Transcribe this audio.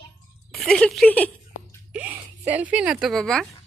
Selfie selfie না তো বাবা।